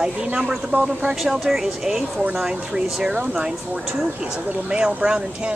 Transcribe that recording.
ID number at the Baldwin Park Shelter is A4930942. He's a little male brown and tan.